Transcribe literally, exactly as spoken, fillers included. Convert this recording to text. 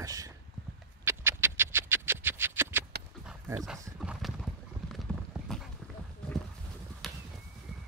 Ez az.